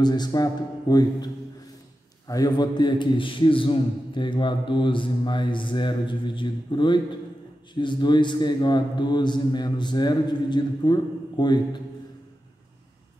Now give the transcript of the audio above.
Vezes 4, 8. Aí eu vou ter aqui x1, que é igual a 12 mais 0 dividido por 8, x2, que é igual a 12 menos 0 dividido por 8.